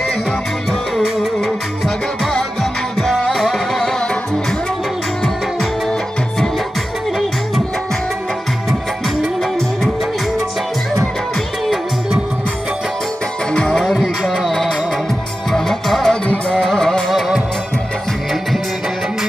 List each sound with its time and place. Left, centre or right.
2.2 s music: centre
5.2 s music: centre
13.5 s music: centre
13.7 s music: centre